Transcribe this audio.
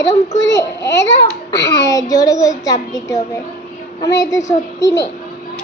এরম করে এরম, হ্যাঁ, জোরে করে চাপ দিতে হবে। আমার এত সত্যি নেই।